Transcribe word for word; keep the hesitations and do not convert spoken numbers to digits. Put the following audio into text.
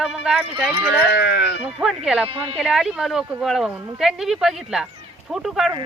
मग आम्ही काय केलं, मग फोन केला. फोन केला, आली मग लोक गोळा होऊन. मग त्यांनी बी बघितला, फोटो काढून.